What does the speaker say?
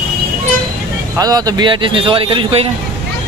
હાલો, આ તો બીઆરટીએસની સવારી કરી કોઈને.